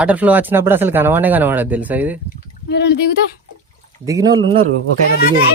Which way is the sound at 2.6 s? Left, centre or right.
Left.